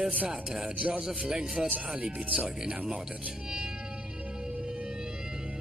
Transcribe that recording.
Vater Joseph Langfords Alibi-Zeugin ermordet.